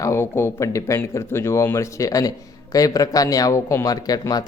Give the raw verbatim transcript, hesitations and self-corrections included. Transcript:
આવકો ઉપર ડિપેન્ડ કરતું જોવા મળશે અને કઈ પ્રકારની આવકો માર્કેટમાં.